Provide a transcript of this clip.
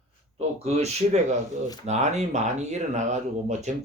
또 그 시대가 그 난이 많이 일어나가지고 뭐.